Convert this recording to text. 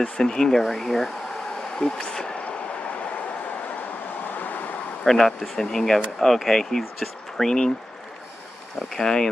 This anhinga right here. Oops. Or not this anhinga. Okay, he's just preening. Okay, and